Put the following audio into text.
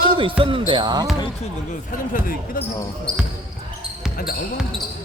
도 있었는데 아. 자유투 그 4점 차들 끝나서. 아니 근데 얼마.